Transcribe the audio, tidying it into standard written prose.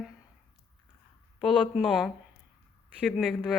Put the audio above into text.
Полотно вхідних дверей.